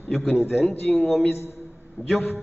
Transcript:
ゆくに前人を見ず、漁夫。